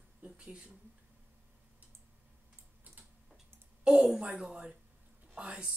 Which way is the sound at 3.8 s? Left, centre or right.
Centre.